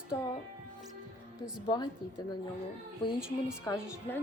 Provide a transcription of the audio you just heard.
Збагатіти на ньому. По-іншому не скажеш. Глянь.